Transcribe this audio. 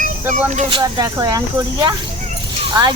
তো বন্ধুরা দেখো অ্যাঙ্করিয়া। আর।